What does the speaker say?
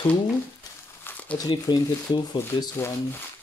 Two, actually printed two for this one.